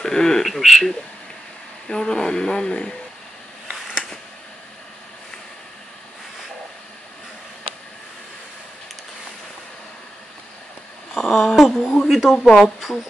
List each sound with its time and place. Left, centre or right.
0.0 s speech: centre
0.5 s speech: centre
1.9 s speech: centre
11.1 s a sound: centre
12.1 s speech: centre